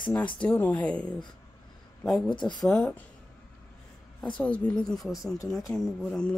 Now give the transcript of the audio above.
And I still don't have. Like, what the fuck? I supposed to be looking for something. I can't remember what I'm looking.